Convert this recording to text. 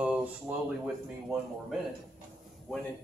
Slowly with me one more minute. When it